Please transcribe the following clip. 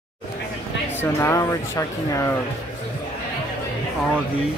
So now we're checking out all of these.